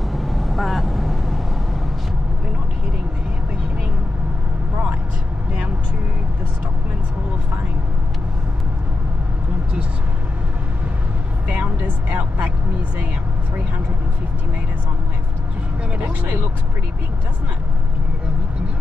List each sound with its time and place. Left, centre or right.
0.1 s vehicle: centre
11.8 s speech: right